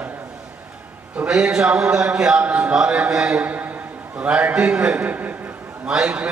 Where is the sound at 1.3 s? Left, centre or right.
Centre.